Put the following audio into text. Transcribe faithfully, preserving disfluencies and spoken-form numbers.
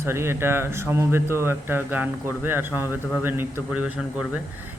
Sorry, এটা সমবেত একটা গান করবে আর সমবেতভাবে নৃত্য পরিবেশন করবে।